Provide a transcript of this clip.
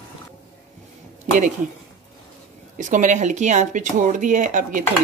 ये देखें, इसको मैंने हल्की आंच पे छोड़ दिया है। अब ये थोड़ी